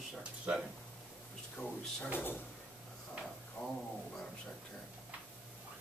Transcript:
Second. Second. Mr. Coley, second. Call the roll, Madam Secretary.